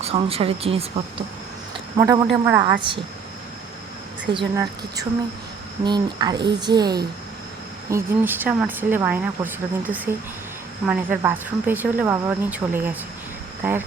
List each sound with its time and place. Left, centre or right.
0.0 s speech: right
2.0 s speech: centre
4.4 s speech: centre